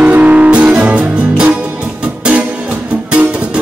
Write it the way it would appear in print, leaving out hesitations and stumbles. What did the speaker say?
(no speech)